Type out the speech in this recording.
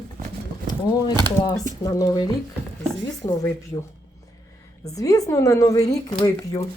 Ой, клас! На Новий рік, звісно, вип'ю. Звісно, на Новий рік вип'ю.